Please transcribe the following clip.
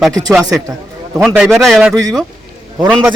বা কিছু আছে একটা, তখন ড্রাইভাররা অ্যালার্ট হয়ে যাব, হরন বাজি।